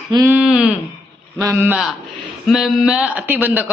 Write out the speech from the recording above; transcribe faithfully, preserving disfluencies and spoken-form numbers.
हम्म mamma mamma, ती बंद कर.